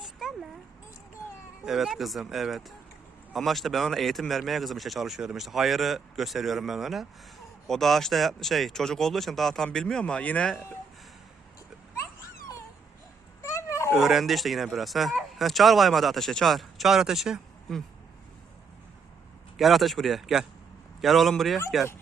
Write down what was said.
Değil mi? Evet kızım, evet. Ama işte ben ona eğitim vermeye kızım işte çalışıyorum işte. Hayırı gösteriyorum ben ona. O da işte şey çocuk olduğu için daha tam bilmiyor ama yine öğrendi işte yine biraz. Heh. Heh, çağır bayım hadi Ateş'e, çağır. Çağır Ateş'i. Hı. Gel Ateş buraya, gel. Gel oğlum buraya, gel.